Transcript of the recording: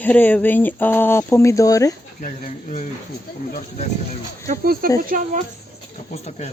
Гривень, а помідори? 5 гривень, фу, помідорки 10 гривень. Капуста по чому? Капуста 5.